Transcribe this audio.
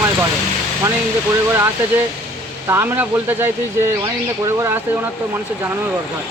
করে অনেক দিন করে করে আসতেছে। তা আমরা বলতে চাইছি যে অনেক দিন করে করে আসতেছে, ওনার তো মানুষের জানানো দরকার।